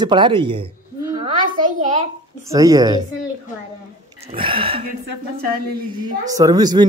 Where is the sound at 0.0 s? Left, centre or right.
Centre.